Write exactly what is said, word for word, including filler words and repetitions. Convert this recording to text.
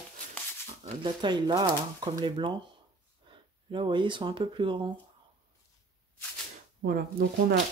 De la taille là, hein, comme les blancs. Là, vous voyez, ils sont un peu plus grands. Voilà, donc on a